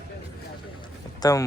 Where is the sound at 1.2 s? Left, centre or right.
Centre.